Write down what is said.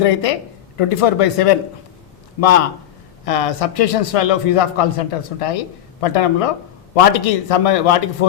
అయితే 24/7 మా సబ్స్టేషన్స్లలో fuse of call centres ఉంటాయి పట్టణంలో. వాటికి ఫోన్.